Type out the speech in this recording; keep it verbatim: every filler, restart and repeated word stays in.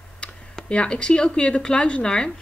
Ja, ik zie ook weer de kluizenaar.